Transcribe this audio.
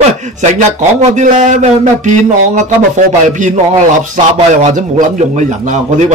喂，成日講嗰啲咧咩咩騙案啊，加密貨幣騙案啊，垃圾啊，又或者冇撚用嘅人啊，嗰啲。